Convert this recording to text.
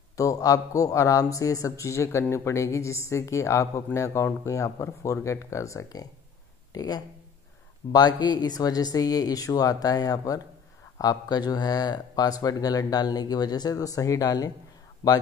तो आपको आराम से ये सब चीज़ें करनी पड़ेगी जिससे कि आप अपने अकाउंट को यहाँ पर फॉरगेट कर सकें, ठीक है। बाकी इस वजह से ये इशू आता है यहाँ पर आपका जो है पासवर्ड गलत डालने की वजह से, तो सही डालें। बाकी।